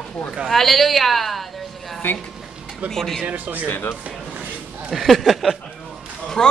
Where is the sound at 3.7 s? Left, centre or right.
Left.